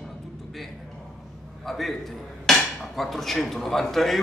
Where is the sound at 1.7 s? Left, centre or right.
Centre.